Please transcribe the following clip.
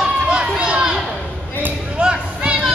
Relax.